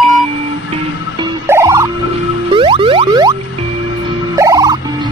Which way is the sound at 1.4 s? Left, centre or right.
Centre.